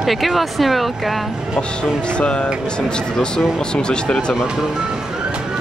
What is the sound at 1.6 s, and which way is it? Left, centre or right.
Music, left.